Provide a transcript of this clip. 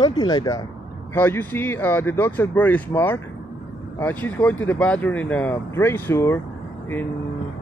Something like that. How you see, the dogs are very smart. She's going to the bathroom in a drain sewer in.